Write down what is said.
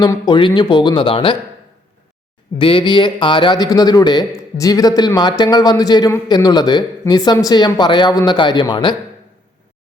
ഒഴിഞ്ഞു പോകുന്നതാണ്. ദേവിയെ ആരാധിക്കുന്നതിലൂടെ ജീവിതത്തിൽ മാറ്റങ്ങൾ വന്നുചേരും എന്നുള്ളത് നിസ്സംശയം പറയാവുന്ന കാര്യമാണ്.